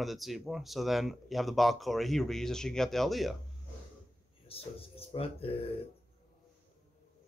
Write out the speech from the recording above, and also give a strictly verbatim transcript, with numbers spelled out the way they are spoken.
Of the tzibur. So then you have the Baal Koreh, he reads, and she can get the aliyah. Yeah, so it's, it's brought the.